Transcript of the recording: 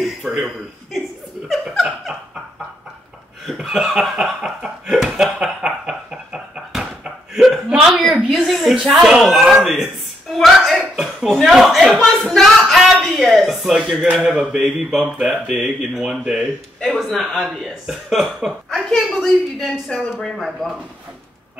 Pray over. Mom, you're abusing the It's so child. obvious. What? No, it was not obvious. Like you're gonna have a baby bump that big in one day. It was not obvious. I can't believe you didn't celebrate my bump.